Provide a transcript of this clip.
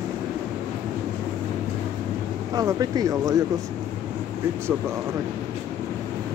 Täällä piti olla joku pizzabaari.